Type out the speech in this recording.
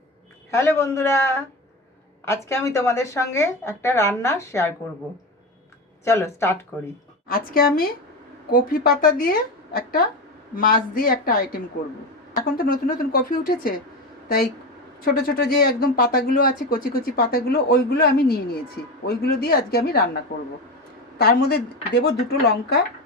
Hello বন্ধুরা, আজকে আমি তোমাদের সঙ্গে একটা রান্না শেয়ার করব। চলো স্টার্ট করি। আজকে আমি কফি পাতা দিয়ে একটা মাছ দিয়ে একটা আইটেম করব। এখন তো নতুন নতুন কফি উঠেছে, তাই ছোট ছোট যে একদম পাতাগুলো আছে, কচি কচি পাতাগুলো, ওইগুলো আমি নিয়ে নিয়েছি। ওইগুলো দিয়ে আজকে আমি রান্না করব। তার মধ্যে দেব দুটো লঙ্কা।